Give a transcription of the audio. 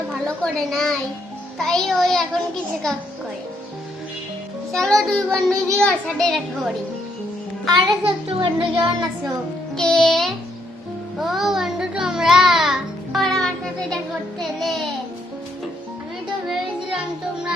ভালো করে নাই, তাই ওই এখন কিছু কাজ করে। চলো দুই বন্ধু দিয়ে ওর সাথে দেখা করি। আরে ছোট্ট বন্ধু, কেমন আছো? কে? ও বন্ধু, তোমরা আবার আমার সাথে দেখা করতে এলে? আমি তো ভেবেছিলাম তোমরা।